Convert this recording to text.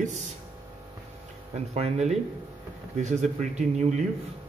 And finally, this is a pretty new leaf.